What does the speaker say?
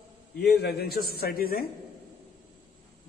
ये residential societies हैं।